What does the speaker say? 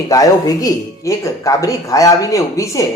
ગાયો ભેગી એક કાબરી ગાય આવીને ઊભી છે.